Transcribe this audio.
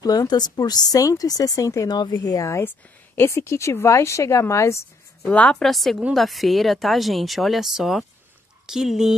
Plantas por R$ 169. Esse kit vai chegar mais lá para segunda-feira, tá, gente? Olha só que lindo.